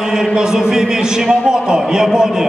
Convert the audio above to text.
Казуфумі Шимамото, Япония.